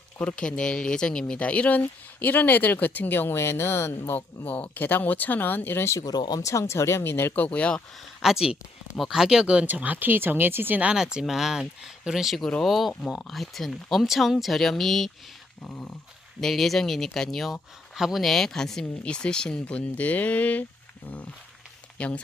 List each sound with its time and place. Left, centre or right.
0.2 s speech: centre; by 4.2 s left
4.4 s speech: left
6.1 s speech: left
6.4 s speech: left
7.4 s speech: centre
8.2 s speech: centre
9.6 s speech: right
10.8 s speech: centre
15.6 s speech: centre
16.4 s speech: centre; by 20.7 s left
21.9 s speech: centre